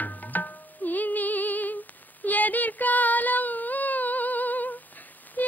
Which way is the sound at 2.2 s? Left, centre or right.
Left.